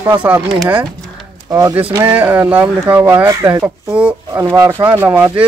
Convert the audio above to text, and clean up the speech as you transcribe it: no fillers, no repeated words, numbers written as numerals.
पास आदमी है और जिसमें नाम लिखा हुआ है पप्पू अनवार खान नवाजी।